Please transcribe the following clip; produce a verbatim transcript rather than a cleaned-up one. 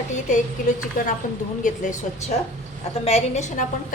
इथे एक kilo chicken आपण धुवून घेतलं आहे स्वच्छ. आता मॅरिनेशन आपण.